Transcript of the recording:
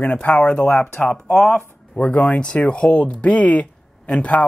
We're going to power the laptop off. We're going to hold B and power.